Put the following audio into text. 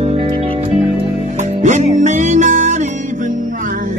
It may not even rhyme.